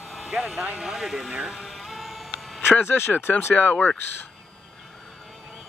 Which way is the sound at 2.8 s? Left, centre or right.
Left.